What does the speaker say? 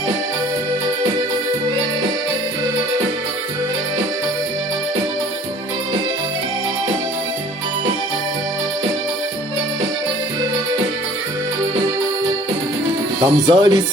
Там за.